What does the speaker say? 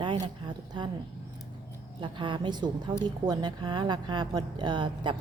ได้นะคะทุกท่าน ราคาไม่สูงเท่าที่ควรนะคะ ราคาพอจับ